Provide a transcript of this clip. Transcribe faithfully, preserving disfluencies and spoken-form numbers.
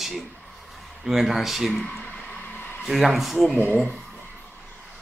心，因为他心就像父母。